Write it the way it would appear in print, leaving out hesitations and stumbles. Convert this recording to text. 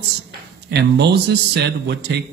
And Moses said would take